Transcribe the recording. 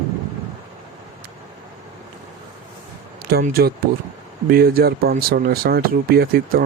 જામજોધપુર 2560 રૂપિયાથી.